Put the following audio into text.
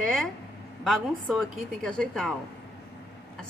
Bagunçou aqui, tem que ajeitar, ó.